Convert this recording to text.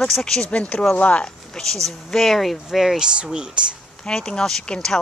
Looks like she's been through a lot, but she's very, very sweet. Anything else you can tell